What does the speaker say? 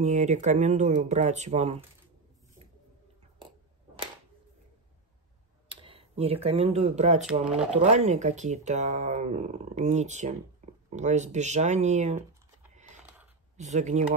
Не рекомендую брать вам натуральные какие-то нити во избежание загнивания.